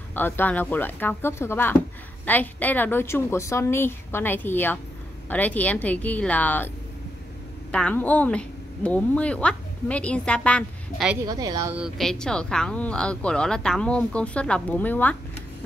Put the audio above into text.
Toàn là của loại cao cấp thôi các bạn. Đây, đây là đôi chung của Sony. Con này thì ở đây thì em thấy ghi là 8 ôm này, 40W, made in Japan. Đấy thì có thể là cái trở kháng của nó là 8 ôm, công suất là 40W.